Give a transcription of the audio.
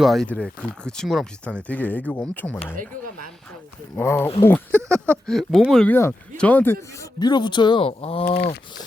아이들의 그 친구랑 비슷하네. 되게 애교가 엄청 많네. 애교가 많다고. 와, 오, 몸을 그냥 저한테 밀어붙여요. 아.